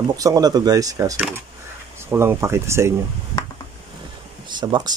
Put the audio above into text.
Buksan ko na to guys, kaso gusto ko lang pakita sa inyo. Sa box.